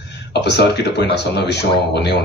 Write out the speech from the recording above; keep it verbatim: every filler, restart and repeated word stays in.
அப்போ சார் கிட்ட போய் நான் சொன்ன விஷயம் ஒன்னே.